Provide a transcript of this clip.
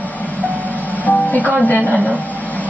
Ikaw din, ano?